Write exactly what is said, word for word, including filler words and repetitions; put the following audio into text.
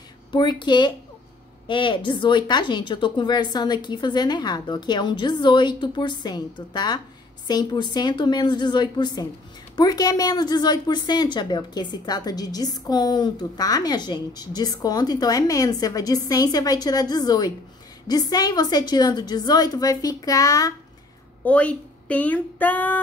Porque é dezoito, tá, gente? Eu tô conversando aqui fazendo errado, ó, que é um dezoito por cento, tá? cem por cento menos dezoito por cento. Por que menos dezoito por cento, Tia Bel? Porque se trata de desconto, tá, minha gente? Desconto, então, é menos. Você vai de cem, você vai tirar dezoito. De cem, você tirando dezoito, vai ficar oitenta.